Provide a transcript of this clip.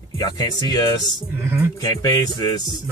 Y'all can't see us. Can't face this.